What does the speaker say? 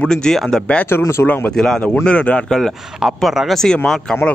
முடிஞ்சு அந்த பேச்சர்னு சொல்லுவாங்க பார்த்தீங்களா, அந்த 1-2 நாட்கள் அப்போ ரகசியமாக கமல்.